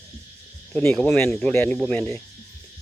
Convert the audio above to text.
ตัวนี้ก็บ่แม่นนี่ตัวแลนนี่บ่แม่นเด้